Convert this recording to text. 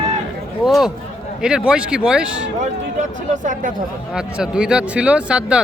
ও, এটার বয়স কি? বয়স দুই দাঁত ছিল, চার দাঁত হবে। আচ্ছা, দুই দাঁত ছিল, চার দাঁত।